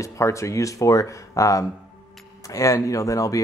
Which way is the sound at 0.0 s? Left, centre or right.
Left.